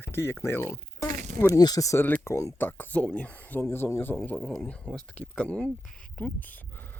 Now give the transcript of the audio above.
Легкий, як нейлон. Верніше, силікон. Так, зовні. Зовні, зовні, зовні, зовні, зовні. Ось такі тканини. Тут.